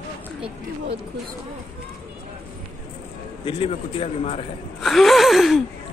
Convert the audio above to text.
देख के बहुत खुश हुआ। दिल्ली में कुतिया बीमार है।